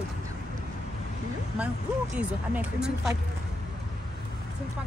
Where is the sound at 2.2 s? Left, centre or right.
Centre.